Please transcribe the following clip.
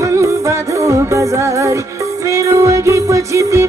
बाँधु कसरी मेरो अघि पछि।